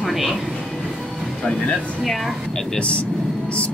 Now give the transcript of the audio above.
20. 20 minutes? Yeah. At this